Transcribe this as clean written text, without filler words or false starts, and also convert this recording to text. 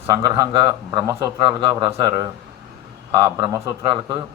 సంగ్రహంగా బ్రహ్మసూత్రాలుగా వ్రాశారు. ఆ బ్రహ్మసూత్రాలకు.